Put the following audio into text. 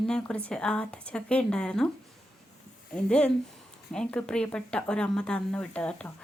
പിന്നെ കുറച്ച് ആത്തച്ചക്ക ഉണ്ടായിരുന്നു. ഇത് എനിക്ക് പ്രിയപ്പെട്ട ഒരമ്മ തന്നു വിട്ടത് കേട്ടോ.